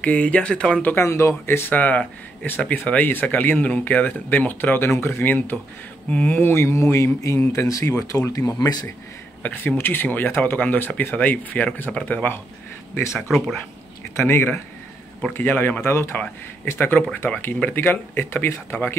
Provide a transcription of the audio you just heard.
Que ya se estaban tocando esa pieza de ahí, esa Caliendrum, que ha demostrado tener un crecimiento muy, muy intensivo estos últimos meses. Ha crecido muchísimo, ya estaba tocando esa pieza de ahí. Fijaros que esa parte de abajo de esa acrópora está negra, porque ya la había matado. Esta acrópora estaba aquí en vertical, esta pieza estaba aquí.